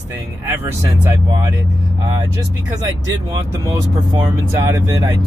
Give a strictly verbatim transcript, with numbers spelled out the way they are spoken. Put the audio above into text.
Thing ever since I bought it, uh, just because I did want the most performance out of it. I